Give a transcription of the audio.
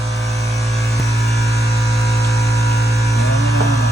(no speech)